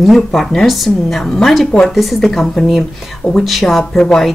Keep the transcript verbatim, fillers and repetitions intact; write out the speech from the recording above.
New partners. Mightyport, this is the company which uh, provides.